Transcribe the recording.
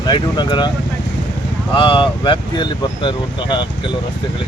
ನಾಯ್ಡು ನಗರ ಆ ವ್ಯಾಪ್ತಿಯಲ್ಲಿ ಬರ್ತಾ ಇರುವಂತಹ ಕೆಲವು ರಸ್ತೆಗಳಿಗೆ.